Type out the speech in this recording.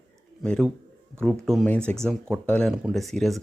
మీరు group 2 mains exam కొట్టాలి అనుకుంటే సీరియస్గా.